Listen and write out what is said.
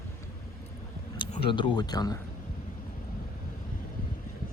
Вже другу тяне.